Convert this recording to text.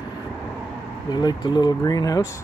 I like the little greenhouse.